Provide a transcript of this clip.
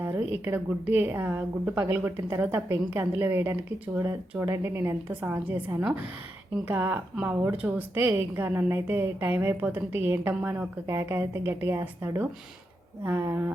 ఇక్కడ గుడ్డు పగలగొట్టిన తర్వాత ఆ పెంకి అందులో వేయడానికి చూడండి నేను ఎంత సాయం చేశానో. ఇంకా మా వాడు చూస్తే ఇంకా నన్నైతే టైం అయిపోతుంటే ఏంటమ్మా అని ఒక కేక అయితే గట్టిగా వేస్తాడు.